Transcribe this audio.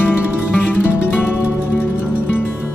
(no speech)